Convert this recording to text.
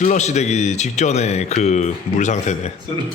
슬러시 되기 직전에 그 물 상태네.